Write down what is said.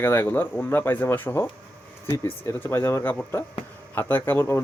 না এগুলোর। ওড়না পায়জামা সহ থ্রি পিস। এটা হচ্ছে পায়জামার কাপড়টা, হাতার কাপড় পাবেন।